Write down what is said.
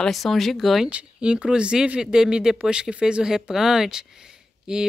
Elas são gigantes. Inclusive, Demi, depois que fez o replante e